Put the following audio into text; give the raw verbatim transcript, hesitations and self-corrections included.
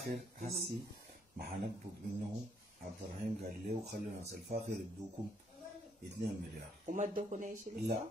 هسي ما حنقبض منه. عبد الرحيم قال له خلوا ناس الفاخر يدوكم اثنين مليار. وما ادوكم اي شيء؟ لا.